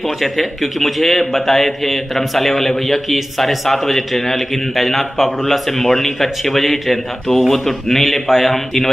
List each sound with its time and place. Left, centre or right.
0.2 s a man's voice: centre